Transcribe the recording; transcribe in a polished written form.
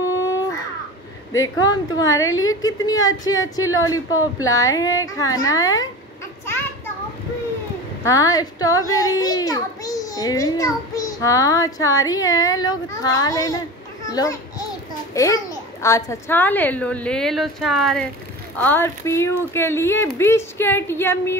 देखो हम तुम्हारे लिए कितनी अच्छी अच्छी लॉलीपॉप लाए हैं, खाना है? अच्छा टॉपी। हाँ स्ट्रॉबेरी। ये भी। हाँ छारी है, लोग खा लेना। लो एक अच्छा छा ले लो, ले लो छारे। और पीयू के लिए बिस्किट यम्मी।